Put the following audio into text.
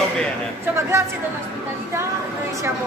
Bene. Insomma, grazie dell'ospitalità, noi siamo